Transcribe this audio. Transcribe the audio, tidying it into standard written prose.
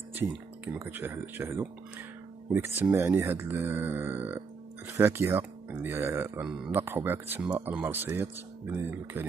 التين كما كتشاهدوا، واللي كتسمى يعني هاد الفاكهة اللي غنلقحوا بها كتسمى المرسيط بالكلمة.